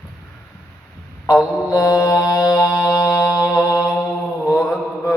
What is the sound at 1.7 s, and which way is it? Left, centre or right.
Mantra, left.